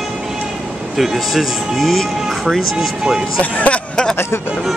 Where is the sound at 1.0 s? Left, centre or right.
Centre.